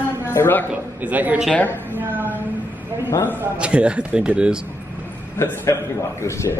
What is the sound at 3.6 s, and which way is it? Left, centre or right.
Speech, centre.